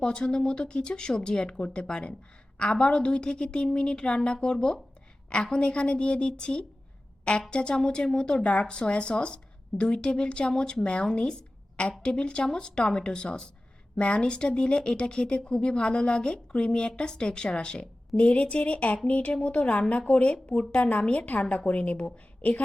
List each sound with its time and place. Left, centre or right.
0.0 s speech: left
18.2 s a woman's voice: left